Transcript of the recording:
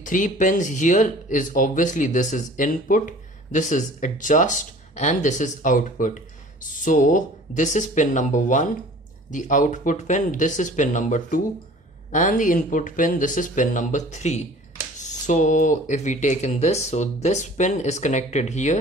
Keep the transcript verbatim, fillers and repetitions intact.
Three pins here is obviously this is input, this is adjust, and this is output. So this is pin number one, the output pin, this is pin number two, and the input pin, this is pin number three. So if we take in this, so this pin is connected here.